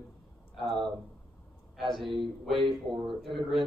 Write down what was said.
As a way for immigrants.